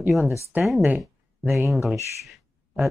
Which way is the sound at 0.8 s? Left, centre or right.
Right.